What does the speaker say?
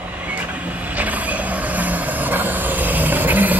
(no speech)